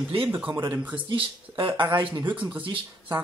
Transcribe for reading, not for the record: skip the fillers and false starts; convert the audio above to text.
Emblem bekommen oder den Prestige erreichen, den höchsten Prestige, sagen.